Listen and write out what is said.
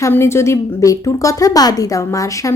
সামনে যদি বেটুর কথা বাদই দাও, মার সামনে।